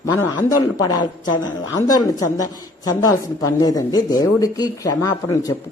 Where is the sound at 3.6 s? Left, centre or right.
Centre.